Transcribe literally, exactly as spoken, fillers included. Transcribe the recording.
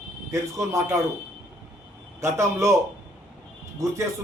తెలుసుకొని మాట్లాడు. గతంలో గుర్తు చేస్తున్నా.